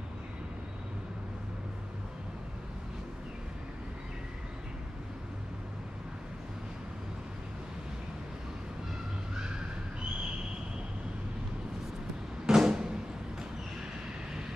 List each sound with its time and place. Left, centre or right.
12.4 s door: centre